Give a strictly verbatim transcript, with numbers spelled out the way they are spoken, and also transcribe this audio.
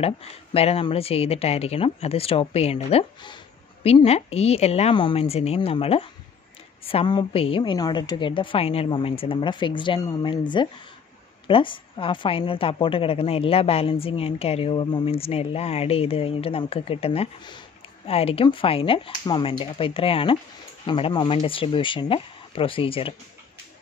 വരെ നമ്മൾ ചെയ്തിട്ടായിരിക്കണം അത് സ്റ്റോപ്പ് ചെയ്യേണ്ടത്. പിന്നെ ഈ എല്ലാ മൊമെൻറ്റ്സിനെയും നമ്മൾ സം അപ്പ് ചെയ്യും in order to get the final moments. നമ്മുടെ fixed end moments plus ആ ഫൈനൽ താപ്പോട്ട് കിടക്കുന്ന എല്ലാ balancing and carry over മൊമെൻറ്റ്സിനെ എല്ലാം ആഡ് ചെയ്ത് കഴിഞ്ഞിട്ട് നമുക്ക് കിട്ടുന്ന ആയിരിക്കും ഫൈനൽ മൊമെൻറ്റ്. അപ്പോൾ ഇത്രയാണ് നമ്മുടെ മൊമെൻറ്റ് ഡിസ്ട്രിബ്യൂഷന്റെ പ്രൊസീജിയർ.